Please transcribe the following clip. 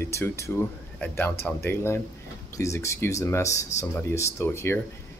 Tutu at downtown Dadeland. Please excuse the mess. Somebody is still here.